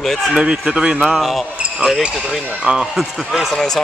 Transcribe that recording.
Det är viktigt att vinna. Ja, det är viktigt att vinna. Ja. Visa vem som